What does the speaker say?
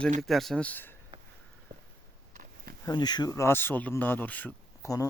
Özellik derseniz önce şu rahatsız oldum daha doğrusu konu.